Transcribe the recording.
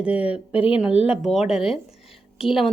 இது பெரிய நல்ல பார்டரு. கீழே வந்து.